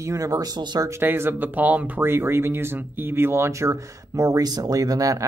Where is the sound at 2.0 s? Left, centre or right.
Right.